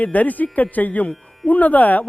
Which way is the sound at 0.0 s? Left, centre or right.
Left.